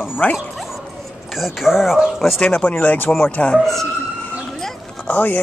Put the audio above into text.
Right? Good girl. Let's stand up on your legs one more time. Oh, yeah.